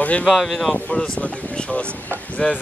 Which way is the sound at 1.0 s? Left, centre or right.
Centre.